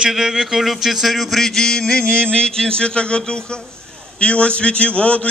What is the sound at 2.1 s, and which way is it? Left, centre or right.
Speech, centre.